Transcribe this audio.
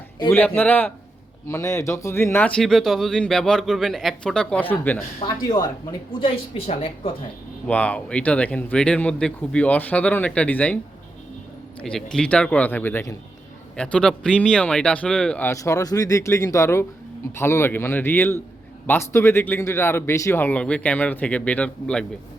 এগুলি আপনারা মানে যতদিন না ছিঁড়বে ততদিন ব্যবহার করবেন, এক ফোঁটা কষ উঠবে না। পার্টি ওয়ার্ক, মানে পূজা স্পেশাল এক কথায়। ওয়াও, এটা দেখেন রেডের মধ্যে খুবই অসাধারণ একটা ডিজাইন। এই যে গ্লিটার করা থাকবে, দেখেন এতটা প্রিমিয়াম। এটা আসলে সরাসরি দেখলে কিন্তু আরও ভালো লাগে, মানে রিয়েল বাস্তবে দেখলে কিন্তু এটা আরও বেশি ভালো লাগবে, ক্যামেরা থেকে বেটার লাগবে।